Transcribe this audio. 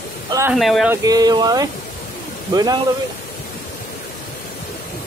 Lah newel kieu mah. Beunang tapi.